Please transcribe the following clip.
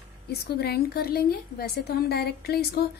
इसको ग्राइंड कर लेंगे। वैसे तो हम डायरेक्टली इसको